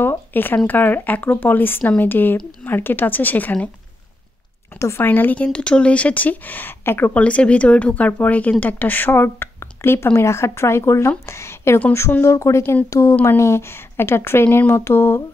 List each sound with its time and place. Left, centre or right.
0.0 s a sound: left
0.7 s a woman's voice: left
4.7 s speech: left
5.0 s a woman's voice: left
7.2 s a woman's voice: centre